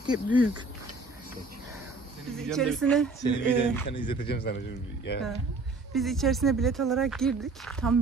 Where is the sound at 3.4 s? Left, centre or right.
Left.